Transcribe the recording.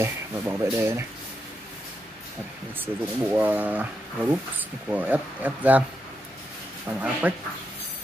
Và bảo vệ đề này. Sử dụng bộ group của S Gian dòng Apex.